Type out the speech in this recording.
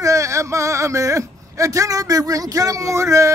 Mame. Etinu bi winkere mure.